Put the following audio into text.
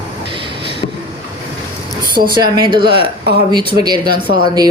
Sosyal medyada abi YouTube'a geri dön falan diye.